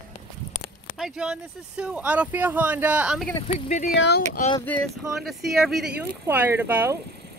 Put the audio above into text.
Hi John, this is Sue, AutoFair Honda. I'm making a quick video of this Honda CR-V that you inquired about.